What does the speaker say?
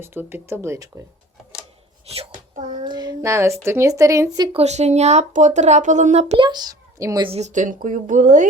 Ось тут під табличкою. На наступній сторінці кошеня потрапило на пляж. І ми з Юстинкою були.